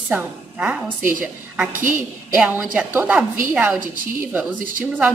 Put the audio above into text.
Tá? Ou seja, aqui é onde toda a via auditiva, os estímulos